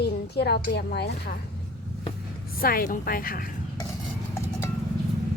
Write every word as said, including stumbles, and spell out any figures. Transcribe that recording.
ดินที่เราเตรียมไว้นะคะ ใส่ลงไปค่ะ